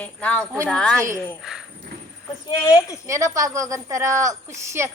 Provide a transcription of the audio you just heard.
ನಾವು ಕೂಡ ಹಾಗೆ. ಖುಷಿಯೇ ಖುಷಿ. ನೆನಪಾಗುವಾಗ ಒಂಥರ ಖುಷಿ.